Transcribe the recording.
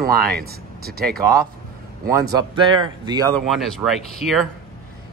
Lines to take off. One's up there, the other one is right here.